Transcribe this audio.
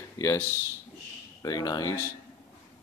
Yes, very nice.